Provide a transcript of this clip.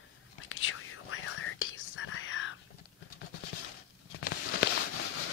I can show you my other teeth that I have.